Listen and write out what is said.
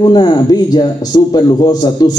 Una villa súper lujosa, tú.